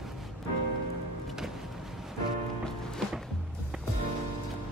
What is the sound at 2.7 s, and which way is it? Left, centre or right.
Music, centre.